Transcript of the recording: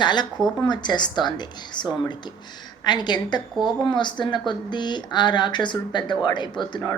చాలా కోపం వచ్చేస్తోంది సోముడికి. ఆయనకి ఎంత కోపం వస్తున్న కొద్దీ ఆ రాక్షసుడు పెద్దవాడైపోతున్నాడు.